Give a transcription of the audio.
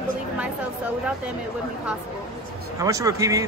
Believe in myself, so without them, it wouldn't be possible. How much of a PB